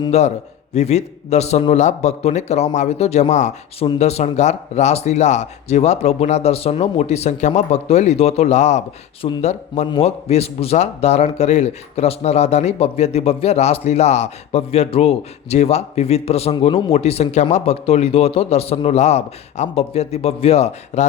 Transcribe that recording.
સુંદર વિવિધ દર્શનનો લાભ ભક્તોને કરવામાં આવ્યો હતો, જેમાં સુંદર શણગાર, રાસલીલા જેવા પ્રભુના દર્શનનો મોટી સંખ્યામાં ભક્તોએ લીધો હતો લાભ. સુંદર મનમોહક વેશભૂષા ધારણ કરેલ કૃષ્ણ રાધાની ભવ્યથી ભવ્ય રાસલીલા, ભવ્ય ડ્રો જેવા વિવિધ પ્રસંગોનું મોટી સંખ્યામાં ભક્તો લીધો હતો દર્શનનો લાભ. આમ ભવ્યથી ભવ્ય.